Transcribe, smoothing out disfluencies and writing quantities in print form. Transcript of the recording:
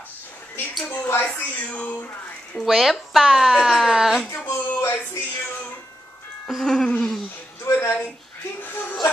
Peekaboo, I see you. Wepa. Peekaboo, I see you. Do it, Nanny. Peekaboo.